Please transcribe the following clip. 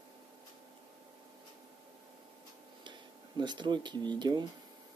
Настройки видео.